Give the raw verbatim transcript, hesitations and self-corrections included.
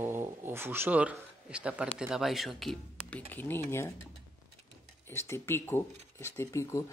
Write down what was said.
O, o fusor, esta parte de abaixo aquí pequeniña, este pico, este pico.